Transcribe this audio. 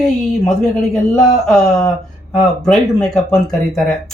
ಈ ಮದುವೆಗಳಿಗೆಲ್ಲ bride makeup ಅಂತ ಕರೀತಾರೆ.